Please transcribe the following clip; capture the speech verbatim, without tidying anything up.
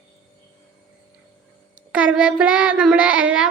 കറിവേപ്പില നമ്മൾ എല്ലാം.